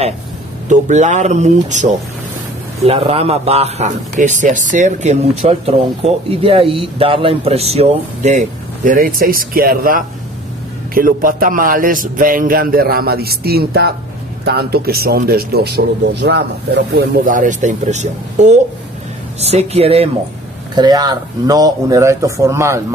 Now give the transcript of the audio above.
Doblar mucho la rama baja, que se acerque mucho al tronco, y de ahí dar la impresión de derecha a izquierda, que los patamales vengan de rama distinta, tanto que son de solo dos ramas, pero podemos dar esta impresión. O si queremos crear no un erecto formal,